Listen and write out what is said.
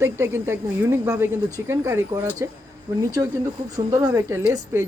প্রত্যেকটা কিন্তু একদম ইউনিকভাবে কিন্তু চিকেন কারি করা আছে এবং নিচেও কিন্তু খুব সুন্দরভাবে একটা লেস পেয়ে।